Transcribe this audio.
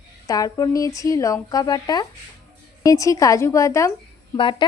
তারপর নিয়েছি লঙ্কা বাটা, নিয়েছি কাজু বাদাম বাটা।